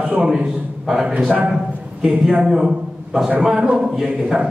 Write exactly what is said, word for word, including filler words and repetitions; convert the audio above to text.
Razones para pensar que este año va a ser malo y hay que estar.